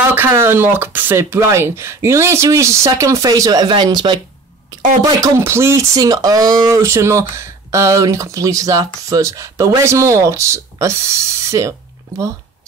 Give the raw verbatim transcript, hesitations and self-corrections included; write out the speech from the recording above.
How can I unlock Fit Brian? You need to reach the second phase of events by oh by completing oh so not oh and complete that first. But where's Mort? I think what?